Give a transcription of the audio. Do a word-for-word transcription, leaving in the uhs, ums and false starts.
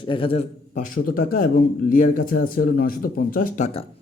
এক হাজার পাঁচশত টাকা এবং লিয়ার কাছে আছে হলো নয়শত পঞ্চাশ টাকা।